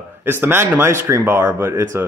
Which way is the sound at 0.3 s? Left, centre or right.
Right.